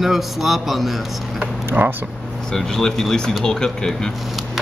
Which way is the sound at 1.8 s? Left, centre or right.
Right.